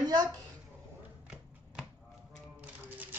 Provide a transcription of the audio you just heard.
Galchenyuk.